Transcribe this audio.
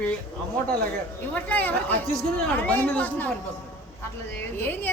అమ్మోట అలాగే ఇవ్వట్లే ఎవరికి. అది తీసుకుని ఆడ బండి మీద వేసుకుని పారిపోతున్నాడు. అట్లా ఏం?